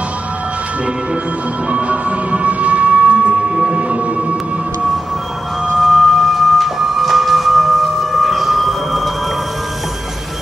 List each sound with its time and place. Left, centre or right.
1.7 s music: right
5.8 s printer: centre